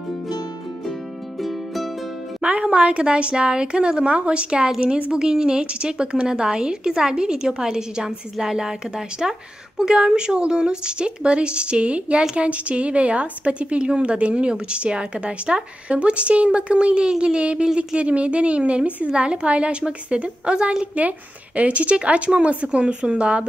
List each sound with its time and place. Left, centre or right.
1.4 s music: centre
2.4 s speech: right
5.1 s speech: centre